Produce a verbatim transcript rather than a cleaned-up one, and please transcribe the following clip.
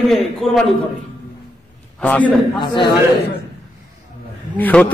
কোরবানি করে। আছে কি নাই? সত্তর।